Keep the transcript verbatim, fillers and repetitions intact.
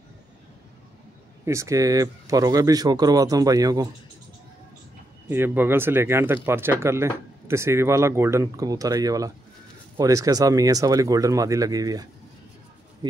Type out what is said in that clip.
इसके परों का भी शो करवाता हूँ भाइयों को। ये बगल से लेके एंड तक पर चेक कर लें। तस्वीर वाला गोल्डन कबूतर है ये वाला, और इसके साथ मियाँ साहब वाली गोल्डन मादी लगी हुई है।